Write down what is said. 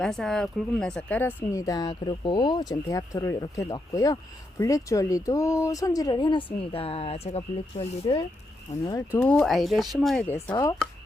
굵은 마사 깔았습니다. 그리고 지금 배합토를 이렇게 넣었고요. 블랙 주얼리도 손질을 해놨습니다. 제가 블랙 주얼리를 오늘 두 아이를 심어야 돼서